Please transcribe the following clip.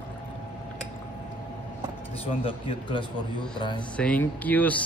This one the cute glass for you. Try. Thank you.